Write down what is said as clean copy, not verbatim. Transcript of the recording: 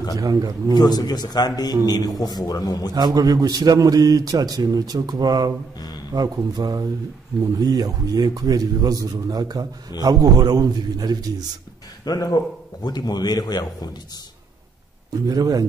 Igihangano. Byose byose kandi ni ibikuvura, ni umuti. Ntabwo bigushyira muri cya kintu cyo kuba wakumva umuntu yiyahuye kubera ibibazo runaka, ahubwo uhora wumva ibintu ari byiza. Noneho ubundi mu mibereho yawe ukunda iki? Imibereho yanjye.